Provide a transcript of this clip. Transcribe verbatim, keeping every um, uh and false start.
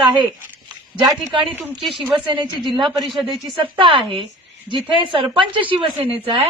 आहे, ज्या ठिकाणी तुमची शिवसेनेची जिल्हा परिषदेची सत्ता आहे, जिथे सरपंच शिवसेनेचा आहे.